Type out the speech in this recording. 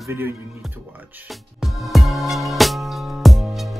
Video you need to watch.